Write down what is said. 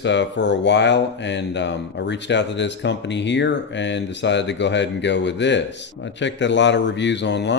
For a while, and I reached out to this company here and decided to go ahead and go with this. I checked a lot of reviews online.